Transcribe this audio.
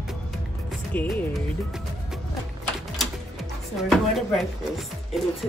Scared. So we're going to breakfast, and it took